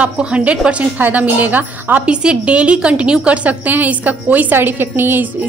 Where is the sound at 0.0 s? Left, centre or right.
Centre.